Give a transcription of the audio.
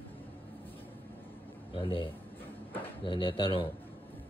なんでやったの？